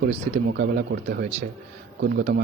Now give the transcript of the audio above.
পরিস্থিতি মোকাবেলা করতে হয়েছে। গুণগত।